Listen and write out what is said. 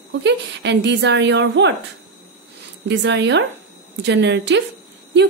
Okay, and these are your what? These are your generative nuclei.